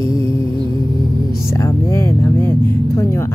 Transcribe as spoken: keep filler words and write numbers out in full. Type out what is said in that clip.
Amen, amen. Turn your.